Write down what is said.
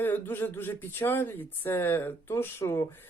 Дуже-дуже печаль, це то, що.